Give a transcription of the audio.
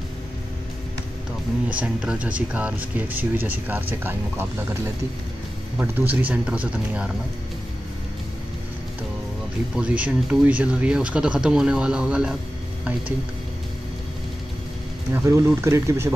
तो अपनी ये सेंट्रो जैसी कार उसकी XUV जैसी कार से कहीं मुकाबला कर लेती, बट दूसरी सेंट्रो से तो नहीं हारना। तो अभी पोजीशन 2 ही चल रही है, उसका तो ख़त्म होने वाला होगा lap I think, या फिर वो लूट क्रेट के पीछे।